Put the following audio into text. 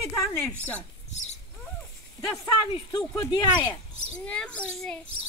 Da nešto. Da staviš tu kod jaja. Ne može.